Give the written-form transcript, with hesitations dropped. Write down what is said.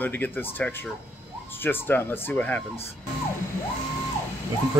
To get this texture. It's just done. Let's see what happens. Looking